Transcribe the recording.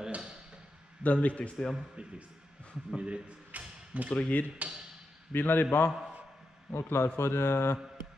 Den viktigste igjen. Viktigste. Mye dritt. Motor og gir. Bilen er ribba og klar for